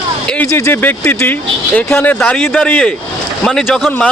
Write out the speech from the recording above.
এই যে ব্যক্তিটি এখানে দাঁড়িয়ে দাঁড়িয়ে মানে যখন